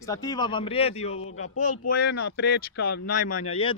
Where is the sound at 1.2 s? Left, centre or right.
Left.